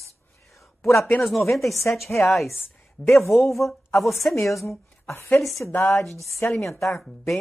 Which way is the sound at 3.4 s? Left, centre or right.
Left.